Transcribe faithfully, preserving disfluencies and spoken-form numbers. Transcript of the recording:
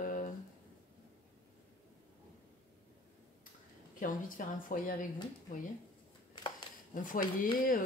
Qui a envie de faire un foyer avec vous, vous voyez. Un foyer.